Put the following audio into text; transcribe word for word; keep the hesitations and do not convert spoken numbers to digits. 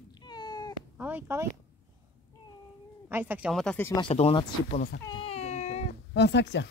かわいいかわいい。はい、さきちゃんお待たせしました。ドーナツしっぽのさきちゃん。あ、さきちゃん。